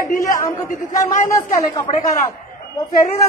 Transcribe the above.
Delay आमकां तितूंतल्यान minus केले कपडेकाराक. फेरी.